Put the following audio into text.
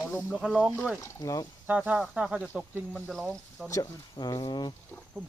ลมแล้วเขาร้องด้วย ร้อง ถ้าเขาจะตกจริงมันจะร้องตอนกลางคืน อ๋อ ทุ่ม